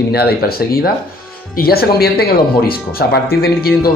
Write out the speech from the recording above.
Discriminada y perseguida, y ya se convierten en los moriscos. A partir de 1500.